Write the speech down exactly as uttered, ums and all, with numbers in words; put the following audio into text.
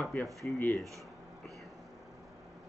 Be a few years.